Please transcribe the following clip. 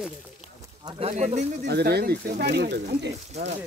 అది రేంది. అంతే.